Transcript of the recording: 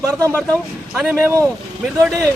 భరతం పడతాం అని మేము మీతోటి.